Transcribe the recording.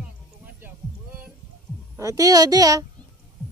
Ati, adi ah.